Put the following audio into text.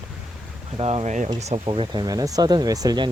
그 다음에 여기서 보게 되면은 Southern Wesleyan.